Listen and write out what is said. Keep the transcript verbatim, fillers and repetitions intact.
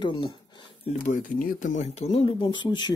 Либо это не эта магнитола. Но в любом случае.